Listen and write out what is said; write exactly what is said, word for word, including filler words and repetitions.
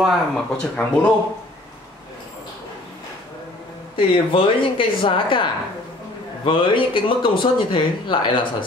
Loa mà có trở kháng bốn ôm. Thì với những cái giá cả, với những cái mức công suất như thế lại là sản